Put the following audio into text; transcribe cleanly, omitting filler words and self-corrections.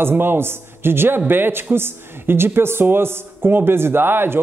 Nas mãos de diabéticos e de pessoas com obesidade.